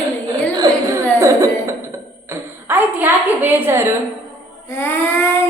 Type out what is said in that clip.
ಎಲ್ಲಿ? ಆಯ್ತು, ಯಾಕೆ ಬೇಜಾರು?